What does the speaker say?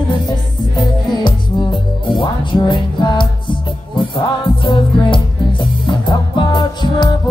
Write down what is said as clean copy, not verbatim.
The distant haze will wandering clouds for thoughts of greatness and help our trouble.